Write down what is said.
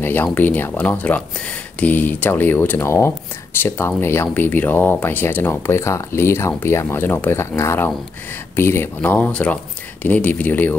နဲ့ရောင်းပေးနေရပါတော့။ဆိုတော့ဒီကျောက်လေးကိုကျွန်တော်80000နဲ့ရောင်းပေးပြီးတော့ပိုင်ရှင်ကကျွန်တော်ပွဲခ4000ပေးရမှာကျွန်တော်ပွဲခ5000ပေးတယ်ပေါ့နော်။ဆိုတော့ဒီနေ့ဒီဗီဒီယိုလေးကို